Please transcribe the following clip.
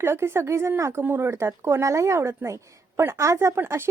की सगळीजण नाकं मुरडतात, कोणालाही आवडत नाही. पण आज आपण अशी